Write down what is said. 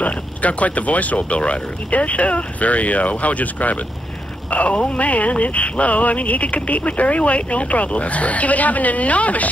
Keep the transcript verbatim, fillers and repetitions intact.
He's got quite the voice, old Bill Ryder. He does so. Very, uh, how would you describe it? Oh, man, it's slow. I mean, he could compete with Barry White, no problem. That's right. He would have an enormous